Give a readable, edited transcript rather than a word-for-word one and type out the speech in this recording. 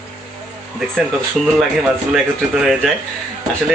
দেখছেন কত সুন্দর লাগে মাছগুলো একত্রিত হয়ে যায়। আসলে।